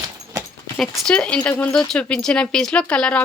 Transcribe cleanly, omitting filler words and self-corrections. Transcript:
Next ఇంతకుముందు చూపించిన పీస్లో colour.